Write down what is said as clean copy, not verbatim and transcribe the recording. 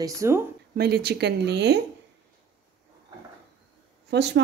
मैले चिकन लिएँ। फर्स्टमा।